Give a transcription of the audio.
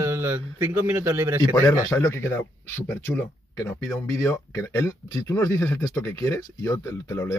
Los 5 minutos libres que Y ponerlo, tengas. ¿Sabes lo que queda súper chulo? Que nos pida un vídeo, que él, si tú nos dices el texto que quieres, yo te lo leemos.